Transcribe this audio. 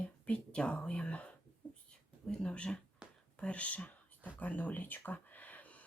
Підтягуємо. Ось, видно вже перша ось така долічка.